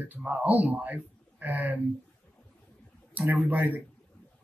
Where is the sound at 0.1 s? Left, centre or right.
Right.